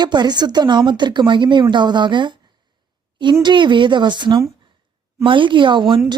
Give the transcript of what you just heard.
பரிசுத்த நாமத்திற்கு மகிமை உண்டாவதாக. இன்றைய வேத வசனம் மல்கியா 1.